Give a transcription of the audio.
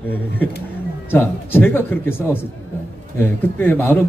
예. 자, 제가 그렇게 싸웠습니다. 예, 그때 많은